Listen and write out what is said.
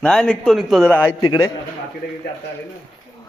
नाही, निघतो निघतो जरा, आहेत तिकडे.